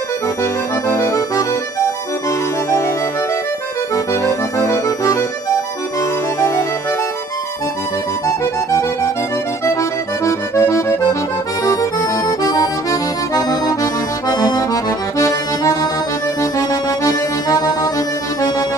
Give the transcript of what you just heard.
(no speech)